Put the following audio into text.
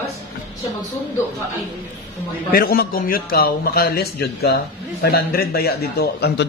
Siya magsundo ka ay. Pero kung mag-commute ka, maka-less jud ka. 500 baya dito ang.